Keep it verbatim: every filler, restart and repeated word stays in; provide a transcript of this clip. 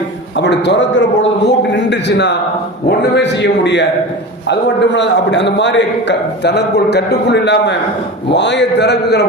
அப்படி திறக்கிற பொழுது மூட்டு நின்றுச்சுன்னா ஒண்ணுமே செய்ய முடியாது. அது மட்டும் இல்லாத அப்படி அந்த மாதிரி க- தனக்குள் கட்டுக்குள் இல்லாம வாயை திறக்குகிற.